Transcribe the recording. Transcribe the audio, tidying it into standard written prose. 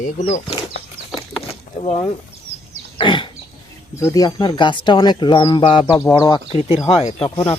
এগুলো। এবং যদি আপনার গাছটা অনেক লম্বা বা বড় আকৃতির হয় তখন।